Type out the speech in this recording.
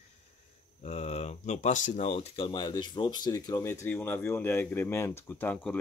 Nu, 400 nautical mile, deci vreo 800 de kilometri, un avion de agrement cu tancurile.